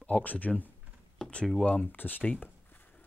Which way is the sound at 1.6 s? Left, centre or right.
Left.